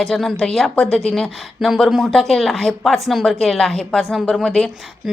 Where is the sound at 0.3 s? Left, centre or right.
Centre.